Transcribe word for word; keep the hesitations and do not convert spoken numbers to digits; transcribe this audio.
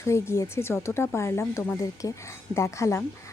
হয়ে গিয়েছে, যতটা পারলাম তোমাদেরকে দেখালাম।